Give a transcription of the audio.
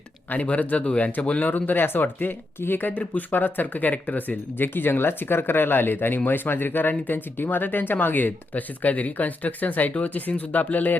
आणि भरत जाधव यांच्या बोलण्यावरून तरी असं वाटते की हे काहीतरी पुष्पाराज सारखं कॅरेक्टर असेल, जे की जंगलात शिकार करायला आलेत आणि महेश मांजरेकर आणि त्यांची टीम आता त्यांच्या मागे आहेत. तसेच काहीतरी कन्स्ट्रक्शन साईटवरचे सीन सुद्धा आपल्याला या.